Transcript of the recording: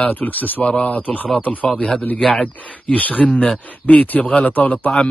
والاكسسوارات والخراط الفاضي هذا اللي قاعد يشغلنا. بيت يبغى له طاولة طعام.